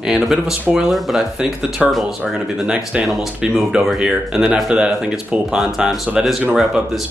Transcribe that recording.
And a bit of a spoiler, but I think the turtles are going to be the next animals to be moved over here. And then after that, I think it's pool pond time. So that is going to wrap up this